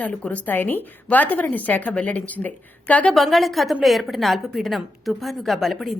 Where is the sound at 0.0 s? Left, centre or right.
Left.